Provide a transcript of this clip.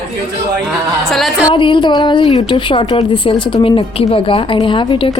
चला. हा रील तुम्हाला माझ्या यूट्यूब शॉर्टवर दिसेल, सो तुम्ही नक्की बघा आणि हा व्हिडिओ.